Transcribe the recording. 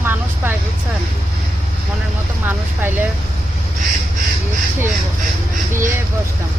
মানুষ পাই, বুঝছেন, মনের মতো মানুষ পাইলে বিয়ে বসতাম।